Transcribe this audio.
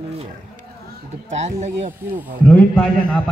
तो पैर लगे अपनी। रोहित भाईजान आप।